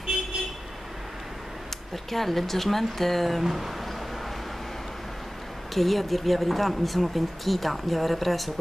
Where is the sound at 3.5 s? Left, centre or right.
Centre.